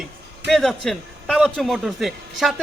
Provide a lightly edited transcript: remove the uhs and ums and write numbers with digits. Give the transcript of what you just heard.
পেয়ে যাচ্ছেন তাবাচ্চুম মোটরসে। সাথে।